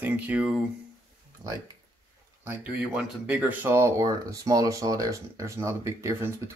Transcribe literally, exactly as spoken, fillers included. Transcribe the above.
Think you like, like do you want a bigger saw or a smaller saw? There's, there's not a big difference between.